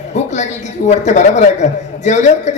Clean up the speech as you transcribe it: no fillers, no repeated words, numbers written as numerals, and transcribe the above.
भूक लागली की वाटते, बरोबर आहे का? जेवल्यावर कधी.